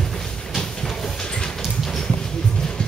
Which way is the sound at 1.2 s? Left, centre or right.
Centre.